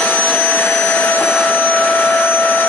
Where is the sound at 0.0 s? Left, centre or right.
Left.